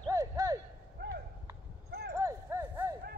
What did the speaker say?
Hey, hey! Hey, hey, hey!